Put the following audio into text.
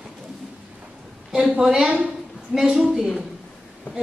El podem més útil.